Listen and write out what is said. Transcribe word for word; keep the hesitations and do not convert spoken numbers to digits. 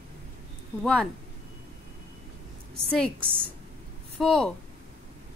One, six, four.